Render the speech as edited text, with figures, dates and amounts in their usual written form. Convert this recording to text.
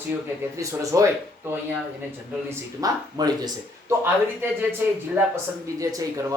કે 33 વર્ષ હોય તો અહીંયા એને જનરલની સીટમાં મળી જશે. તો આવી રીતે જે છે એ જિલ્લા પસંદગી જે છે એ કરવા.